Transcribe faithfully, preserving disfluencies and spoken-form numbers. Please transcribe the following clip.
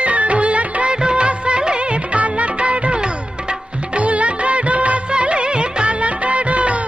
ఉలకడు అసలే పలకడు, ఉలకడు అసలే పలకడు.